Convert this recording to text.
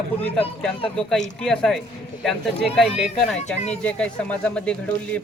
पूर्वीचा त्यांचा जो काही इतिहास आहे, त्यांचं जे काही लेखन आहे, त्यांनी जे काही समाजामध्ये घडवलेली.